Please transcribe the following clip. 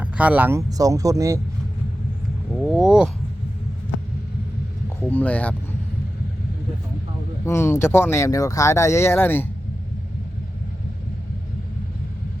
คานหลังสองชุดนี้ โอ้ คุ้มเลยครับ มีแต่สองเท่าด้วย เฉพาะแหนบเนี่ยก็ขายได้เยอะแยะแล้วนี่